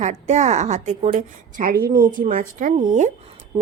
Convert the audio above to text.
ছাড়তে হাতে করে ছাড়িয়ে নিয়েছি মাছটা নিয়ে।